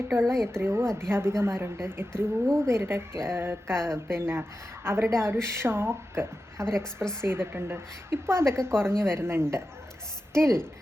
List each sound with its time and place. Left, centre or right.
0.1 s a woman's voice: right